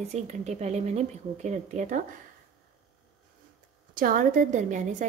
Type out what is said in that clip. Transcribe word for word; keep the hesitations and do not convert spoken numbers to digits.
से एक घंटे पहले मैंने भिगो के रख दिया था। चार अदद दरमियाने साइज़।